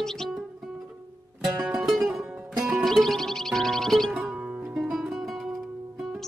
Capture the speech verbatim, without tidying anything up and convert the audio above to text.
(no speech)